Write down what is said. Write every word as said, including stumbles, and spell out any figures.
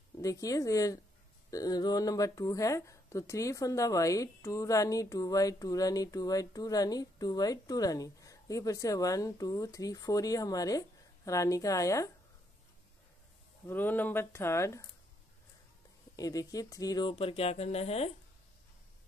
देखिए ये रो number two है, तो थ्री फंदा white, to Rani, two white, two Rani, two white, two Rani, two white, two रानी। देखिए फिर से one two three four ये हमारे रानी का आया। रो नंबर थर्ड, ये देखिए थ्री रो पर क्या करना है।